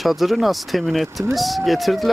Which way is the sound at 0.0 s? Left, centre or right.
Centre.